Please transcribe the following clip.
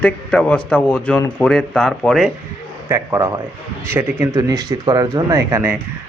প্রত্যেকটা বস্তা ওজন করে তারপরে প্যাক করা হয়। সেটি কিন্তু নিশ্চিত করার জন্য এখানে।